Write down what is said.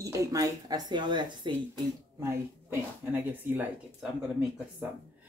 He ate my, I say all that to say he ate my thing, and I guess he liked it. So I'm gonna make us some.